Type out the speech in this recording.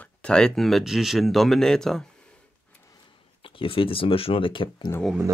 Titan Magician Dominator. Hier fehlt jetzt zum Beispiel nur der Captain oben in der